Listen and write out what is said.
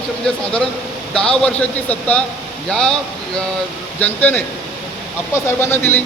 म्हणजे साधारण 10 वर्षाची सत्ता या जनतेने आप्पासाहेबांना दिली.